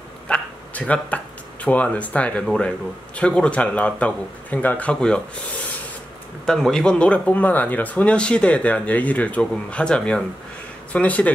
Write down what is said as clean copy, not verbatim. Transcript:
딱 제가 딱 좋아하는 스타일의 노래로 최고로 잘 나왔다고 생각하고요. 일단 뭐 이번 노래뿐만 아니라 소녀시대에 대한 얘기를 조금 하자면, 소녀시대.